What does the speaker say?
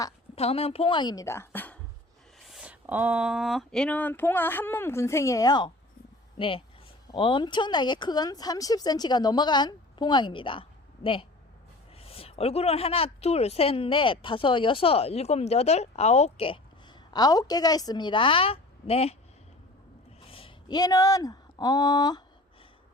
다음은 봉황입니다. 얘는 봉황 한몸 군생이에요. 네. 엄청나게 큰 30cm가 넘어간 봉황입니다. 네. 얼굴은 하나, 둘, 셋, 넷, 다섯, 여섯, 일곱, 여덟, 아홉 개. 아홉 개가 있습니다. 네. 얘는,